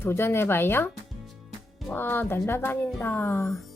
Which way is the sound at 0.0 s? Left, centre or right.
Centre.